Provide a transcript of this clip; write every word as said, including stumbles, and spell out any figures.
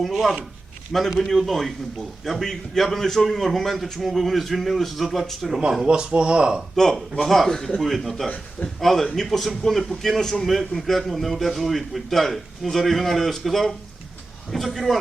Повноважень, в мене би ні одного їх не було. Я би їх, я би знайшов їм аргументи, чому би вони звільнилися за двадцять чотири години. Роман, у вас вага. Добре, вага, відповідно, так. Але ні по Семку, ні по Кіношу ми конкретно не одержали відповідь. Далі, ну за регіоналів я сказав, і за керування.